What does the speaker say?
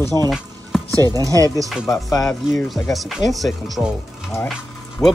On them. Said, and had this for about 5 years. I got some insect control. All right.